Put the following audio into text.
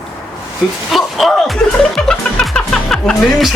Tut. Oğlum neymiş?